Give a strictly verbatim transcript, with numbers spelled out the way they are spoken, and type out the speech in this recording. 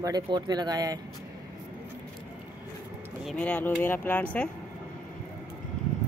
बड़े पोट में लगाया है। ये मेरा aloe vera plants है।